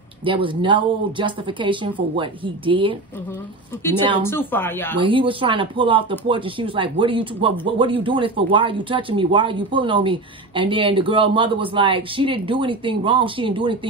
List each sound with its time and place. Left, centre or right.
0.2 s speech: centre
4.2 s speech: centre
4.9 s speech: centre